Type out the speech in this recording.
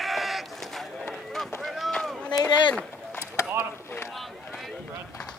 Come on, Aiden.